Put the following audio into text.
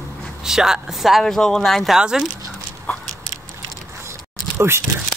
Shot Savage level 9000. Oh,